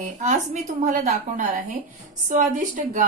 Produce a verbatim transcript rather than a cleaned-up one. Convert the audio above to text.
आज मी तुम्हाला दाखवणार आहे स्वादिष्ट.